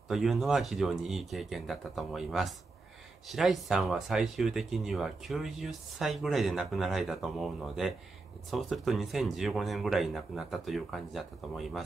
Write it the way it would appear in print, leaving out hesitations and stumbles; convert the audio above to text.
というのは非常にいい経験だったと思います。白石さんは最終的には90歳ぐらいで亡くなられたと思うので、そうすると2015年ぐらいに亡くなったという感じだったと思います。